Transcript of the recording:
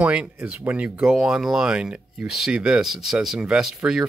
Point is when you go online, you see this. It says invest for your